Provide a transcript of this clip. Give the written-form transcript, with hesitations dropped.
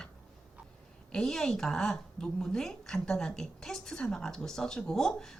AI가 논문을 간단하게 테스트 삼아가지고 써주고.